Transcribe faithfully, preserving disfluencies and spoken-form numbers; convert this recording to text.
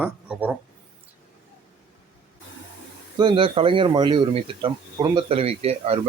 பார்க்க போகிறோம். ஸோ இந்த கலைஞர் மகளிர் உரிமை திட்டம் குடும்பத் தலைவிக்கு ஆயிரம்.